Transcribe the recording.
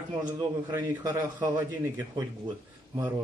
Можно долго хранить в холодильнике, хоть год. Мороженое.